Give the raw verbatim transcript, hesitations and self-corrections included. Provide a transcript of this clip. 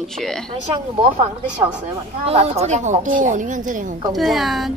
觉。像模仿那个小蛇嘛，你看它把头这里好多哦，你看这里好多。对啊。